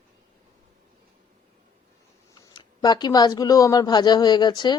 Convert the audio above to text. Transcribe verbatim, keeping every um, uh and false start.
বাকি মাছগুলোও আমার ভাজা হয়ে গেছে।